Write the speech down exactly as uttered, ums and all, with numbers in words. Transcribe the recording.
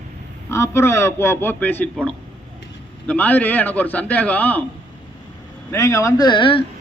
அப்புறம் போக போக பேசிட்டு போனோம். இந்த மாதிரி எனக்கு ஒரு சந்தேகம், நீங்கள் வந்து.